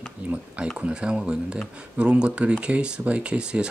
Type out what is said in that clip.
아이콘을 사용하고 있는데, 이런 것들이 case by case에.